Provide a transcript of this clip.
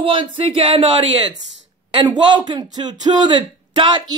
Once again, audience, and welcome to the.